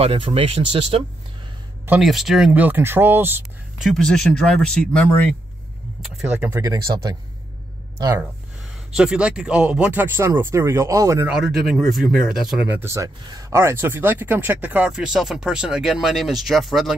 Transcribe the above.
Information system, plenty of steering wheel controls, two-position driver seat memory. I feel like I'm forgetting something. I don't know. So if you'd like to, oh, one-touch sunroof, there we go. Oh, and an auto-dimming rearview mirror. That's what I meant to say. All right, so if you'd like to come check the car out for yourself in person, again, my name is Jeff Redlinger.